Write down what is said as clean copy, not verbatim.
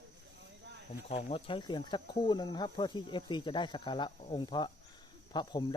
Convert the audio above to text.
ผมของงดใช้เสียงสักครู่หนึ่งนะครับ เพื่อที่ FC จะได้สักการะองค์พระพรหม